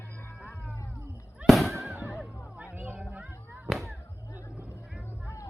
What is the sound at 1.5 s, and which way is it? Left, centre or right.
Fireworks, centre.